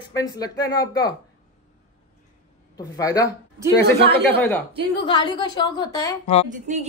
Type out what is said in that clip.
Expense लगता है ना आपका, तो फिर फायदा, तो ऐसे शौक का क्या फायदा? जिनको गाड़ियों का शौक होता है, हाँ। जितनी।